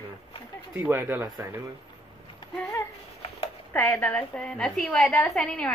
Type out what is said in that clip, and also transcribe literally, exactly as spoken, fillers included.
Yeah. T Y dollar sign, anyway. Ty dollar sign. A T Y dollar sign in.